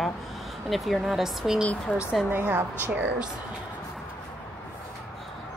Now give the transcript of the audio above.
And if you're not a swingy person, they have chairs.